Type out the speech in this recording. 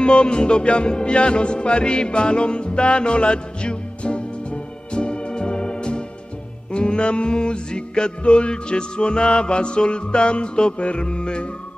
Mondo pian piano spariva lontano laggiù. Una musica dolce suonava soltanto per me.